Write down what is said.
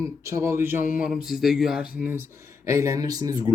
Çabalayacağım. Umarım siz de gülersiniz, eğlenirsiniz.